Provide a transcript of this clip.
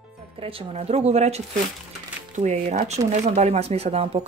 Sad krećemo na drugu vrećicu. Tu je i račun, ne znam da li ima smisla da vam